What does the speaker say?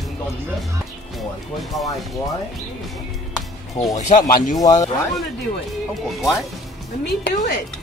Khổ, khổ, khổ, sao mà you want? I want to do it. Không có quái. Let me do it.